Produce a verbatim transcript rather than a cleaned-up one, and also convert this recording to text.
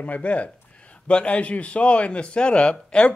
of my bed. But as you saw in the setup,